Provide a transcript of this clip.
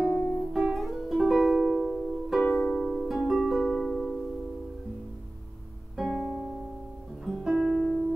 (no speech)